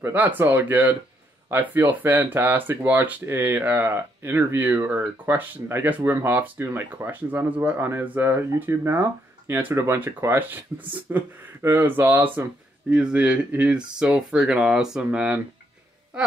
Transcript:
But that's all good. I feel fantastic. Watched a interview or question. I guess Wim Hof's doing like questions on his YouTube now. He answered a bunch of questions. It was awesome. He's so friggin' awesome, man.